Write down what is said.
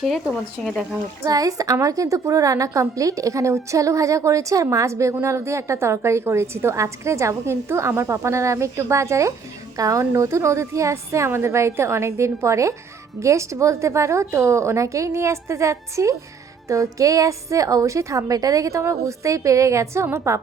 সেরে তোমাদের সঙ্গে দেখা হচ্ছে। গাইস, আমার কিন্তু পুরো রান্না কমপ্লিট। এখানে উচ্ছে আলু ভাজা করেছি আর মাছ বেগুন আলু দিয়ে একটা তরকারি করেছি। তো আজকে যাব কিন্তু আমার পাপানার আমি একটু বাজারে, কারণ নতুন অতিথি আসছে আমাদের বাড়িতে অনেক দিন পরে, গেস্ট বলতে পারো। তো ওনাকেই নিয়ে আসতে যাচ্ছি। তো কে আসছে অবশ্যই থাম্বনেলটা দেখে তোমরা বুঝতেই পেরে গেছো, আমার পাপা।